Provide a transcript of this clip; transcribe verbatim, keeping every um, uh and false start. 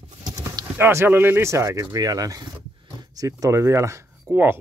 Ja siellä oli lisääkin vielä. Sitten oli vielä kuohu.